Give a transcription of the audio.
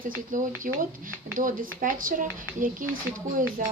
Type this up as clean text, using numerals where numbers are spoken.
Світлодіод до диспетчера, який слідкує за.